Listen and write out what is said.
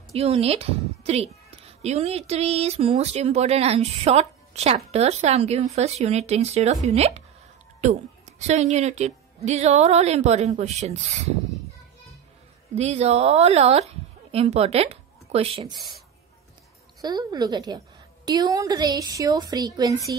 Unit 3. Unit 3 is most important and short chapter. So I am giving first unit 3 instead of unit 2. So in unit 3, these are all important questions. These all are important questions. So look at here. Tuned ratio frequency.